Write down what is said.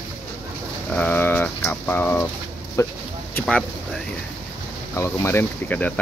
Kapal cepat ya. Kalau kemarin ketika datang.